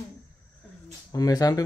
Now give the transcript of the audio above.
Mama sampe.